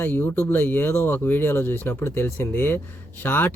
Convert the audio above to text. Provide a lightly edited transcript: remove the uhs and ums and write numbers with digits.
యూట్యూబ్లో ఏదో ఒక వీడియోలో చూసినప్పుడు తెలిసింది, షార్ట్.